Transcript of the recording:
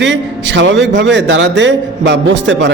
স্বাভাবিকভাবে দাঁড়াতে বা বসতে পারে।